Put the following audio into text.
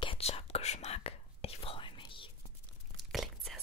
Ketchup-Geschmack. Ich freue mich. Klingt sehr